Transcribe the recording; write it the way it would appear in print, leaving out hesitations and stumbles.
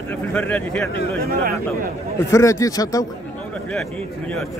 في الفرادي تيعطيو ولا جملة ما عطاونا. الفرادي تعطوك؟ عطاونا 30 98.